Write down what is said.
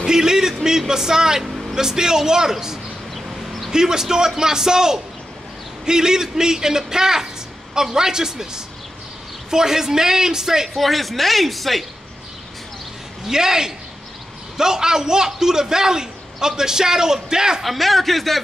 He leadeth me beside the still waters. He restoreth my soul. He leadeth me in the paths of righteousness for his name's sake. For his name's sake. Yea, though I walk through the valley of the shadow of death. America is that